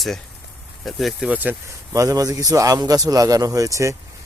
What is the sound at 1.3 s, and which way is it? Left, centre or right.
Speech, right.